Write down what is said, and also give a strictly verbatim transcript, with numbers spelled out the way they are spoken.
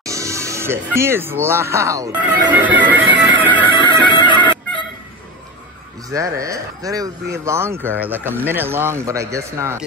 Shit. He is loud. Is that it? I thought it would be longer, like a minute long, but I guess not.